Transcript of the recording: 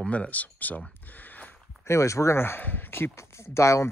Minutes. So anyways, we're gonna keep dialing.